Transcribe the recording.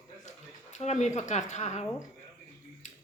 แล้วก็มีผักกาดขาว